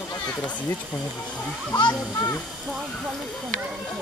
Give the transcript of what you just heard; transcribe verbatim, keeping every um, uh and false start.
To teraz jedź po niego trzydzieści kilometrów.